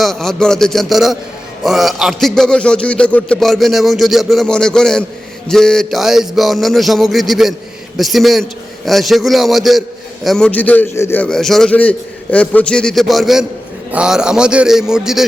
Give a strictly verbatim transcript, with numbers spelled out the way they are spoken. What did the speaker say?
হাত বাড়াতে চান তারা আহ, আর্থিকভাবে সহযোগিতা করতে পারবেন এবং যদি আপনারা মনে করেন যে টাইলস বা অন্যান্য সামগ্রী দিবেন বা সিমেন্ট, আহ, সেগুলো আমাদের আহ, মসজিদে আহ, সরাসরি আহ, পৌঁছিয়ে দিতে পারবেন। আর আমাদের এই মসজিদের।